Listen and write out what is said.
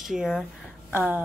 Year.